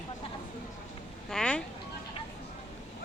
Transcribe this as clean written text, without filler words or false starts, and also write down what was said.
Ha?